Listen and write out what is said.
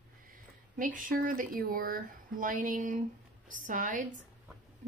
Make sure that your lining sides